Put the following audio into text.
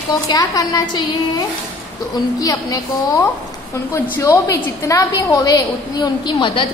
को क्या करना चाहिए? तो उनकी अपने को उनको जो भी जितना भी होवे उतनी उनकी मदद।